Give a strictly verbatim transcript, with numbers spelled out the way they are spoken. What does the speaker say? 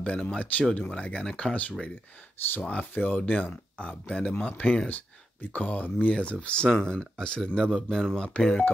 Abandoned my children when I got incarcerated. So I failed them. I abandoned my parents because me as a son, I should have never abandoned my parents.